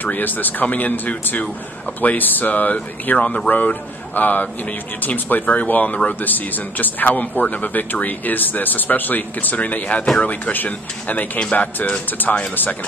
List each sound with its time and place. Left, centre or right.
0.0 s speech: left